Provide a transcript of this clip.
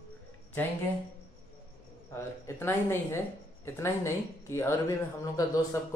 जाएंगे। और इतना ही नहीं है, इतना ही नहीं कि और भी हम लोग का दोस्त सबको।